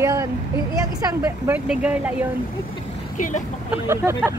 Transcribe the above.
Yun. Yung isang birthday girl, ayun. Kailan ba kaya yung birthday?